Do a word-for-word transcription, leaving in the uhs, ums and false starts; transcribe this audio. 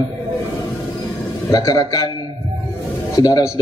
Rakan-rakan, saudara-saudara.